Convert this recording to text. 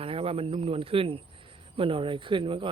นะครับ ว่ามันนุ่มนวลขึ้น มันอร่อยขึ้นมันก็